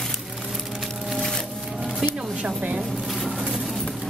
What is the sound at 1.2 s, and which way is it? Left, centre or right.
Music, centre.